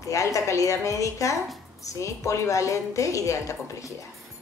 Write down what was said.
De alta calidad médica, ¿sí? Polivalente y de alta complejidad.